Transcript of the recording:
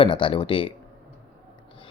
करण्यात आले होते.